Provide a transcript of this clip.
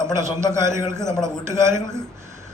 നമ്മുടെ സ്വന്തം കാര്യങ്ങൾക്ക്, നമ്മുടെ വീട്ടുകാര്യങ്ങൾക്ക്.